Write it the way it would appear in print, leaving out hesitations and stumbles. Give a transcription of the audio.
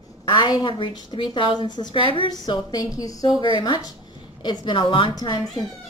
I have reached 3,000 subscribers, so thank you so very much. It's been a long time since